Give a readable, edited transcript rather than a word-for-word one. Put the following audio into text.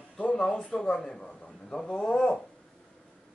と直しとかねばダメだぞ。